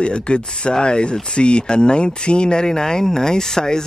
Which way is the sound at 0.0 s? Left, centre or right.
Left.